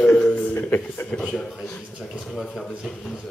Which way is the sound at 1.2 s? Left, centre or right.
Centre.